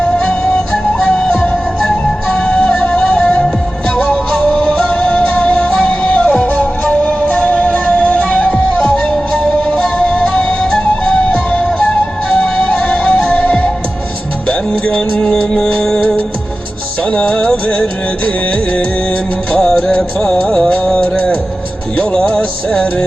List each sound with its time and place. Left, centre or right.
1.0 s music: centre
2.2 s music: left
14.4 s music: left
14.9 s music: centre
19.5 s music: centre